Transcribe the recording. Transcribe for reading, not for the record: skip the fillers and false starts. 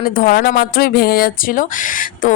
ধরানো মাত্রই ভেঙে যাচ্ছিলো। তো।